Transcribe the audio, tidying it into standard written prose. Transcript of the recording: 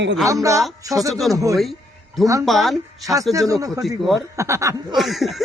আমরা সচেতন হই, ধূমপান স্বাস্থ্যের জন্য ক্ষতিকর।